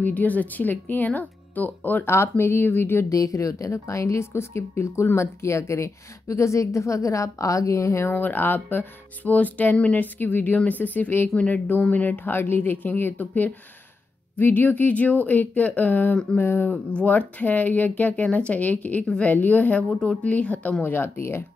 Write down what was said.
Videos अच्छी लगती हैं ना तो, और आप मेरी ये वीडियो देख रहे होते हैं तो काइंडली इसको स्किप बिल्कुल मत किया करें, because एक दफ़ा अगर आप आ गए हैं और आप सपोज़ 10 मिनट्स की वीडियो में से सिर्फ 1 minute 2 minute hardly देखेंगे तो फिर वीडियो की जो एक वर्थ है या क्या कहना चाहिए कि एक वैल्यू है वो टोटली ख़त्म हो जाती है।